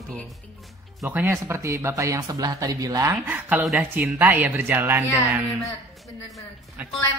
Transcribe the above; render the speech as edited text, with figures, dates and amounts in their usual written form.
Di acting gitu. Pokoknya seperti Bapak yang sebelah tadi bilang, kalau udah cinta ya berjalan dengan Bener banget, bener banget. Kalau